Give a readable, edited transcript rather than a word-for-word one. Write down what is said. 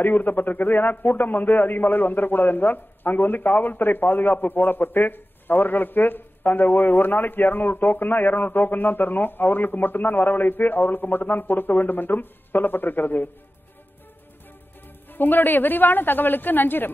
அறிவுறுத்தப்பட்டிருக்கிறது. ஏன்னா கூட்டம் வந்து அதிக அளவில் வந்துடக்கூடாது என்றால் அங்கு வந்து காவல்துறை பாதுகாப்பு போடப்பட்டு அவர்களுக்கு அந்த ஒரு நாளைக்கு 200 டோக்கன்னா 200 டோக்கன் தான் தரணும், அவர்களுக்கு மட்டும்தான் வரவழைத்து அவர்களுக்கு மட்டும்தான் கொடுக்க வேண்டும் என்றும் சொல்லப்பட்டிருக்கிறது. உங்களுடைய விரிவான தகவலுக்கு நன்றி.